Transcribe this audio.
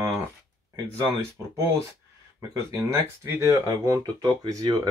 It's done with purpose, because in next video I want to talk with you